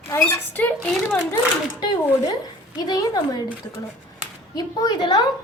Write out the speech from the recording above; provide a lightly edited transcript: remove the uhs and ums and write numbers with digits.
Next இது வந்து முட்டை ஓடு, இதையும் நம்ம எடுத்துக்கணும். இப்போது இதெல்லாம்